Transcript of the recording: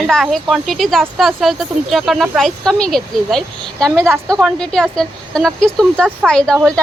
आहे. क्वांटिटी जास्त असेल तर तुमच्याकडनं प्राईस कमी घेतली जाईल. त्यामुळे जास्त क्वांटिटी असेल तर नक्कीच तुमचाच फायदा होईल.